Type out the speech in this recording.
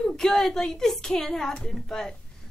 Good. Like, this can't happen, but.